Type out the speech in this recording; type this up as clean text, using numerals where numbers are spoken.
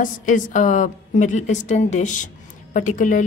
Hummus is a Middle Eastern dish, particularly.